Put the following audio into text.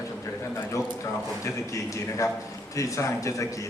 ชมเชยท่านนายกสมาคมเจ็ตสกีจริงๆนะครับ ที่สร้างเจ็ตสกี